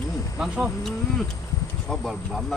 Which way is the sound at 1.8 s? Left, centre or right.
Centre.